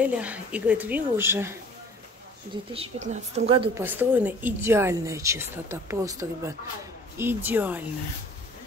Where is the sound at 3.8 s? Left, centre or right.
Centre.